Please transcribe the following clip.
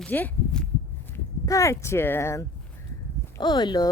Tarçın. Oğlum.